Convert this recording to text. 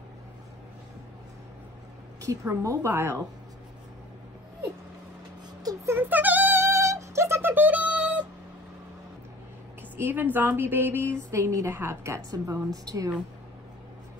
Keep her mobile. Get some stuffing to stuff the baby. Because even zombie babies, they need to have guts and bones too.